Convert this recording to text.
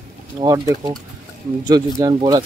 और देखो जो जो जन बोला।